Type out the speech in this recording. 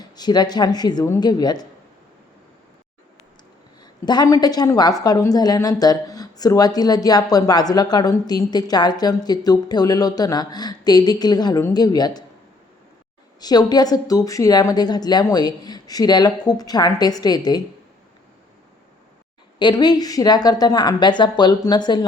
शिरा छान शिजवून घेऊयात. 10 मिनटं छान वाफ काढून झाल्यानंतर सुरुवातीला जे आपण बाजूला काढून 3 ते 4 चमचे तूप ठेवलेलं होतं ना, ते देखील घालून घेऊयात. शेवटी असं तूप शिऱ्यामध्ये घातल्यामुळे शिऱ्याला खूप छान टेस्ट येते. एरवी शिरा करताना आंब्याचा पल्प नसेल.